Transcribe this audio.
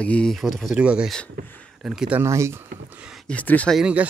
Lagi foto-foto juga guys. Dan kita naik. Istri saya ini guys.